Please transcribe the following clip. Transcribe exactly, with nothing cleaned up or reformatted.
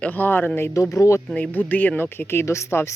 Гарний, добротний будинок, який достався.